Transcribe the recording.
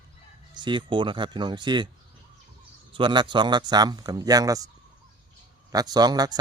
สี่คู่นะครับพี่น้อง FC ส่วนหลัก2หลัก3กับย่างละ หลัก2หลัก